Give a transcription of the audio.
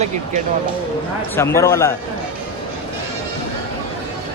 KitKat वाला. 100वाला.